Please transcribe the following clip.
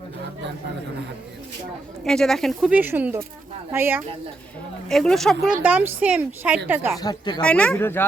এই যে দেখেন, খুবই সুন্দর ভাইয়া। এগুলো সবগুলোর দাম সেম 60 টাকা, তাই না?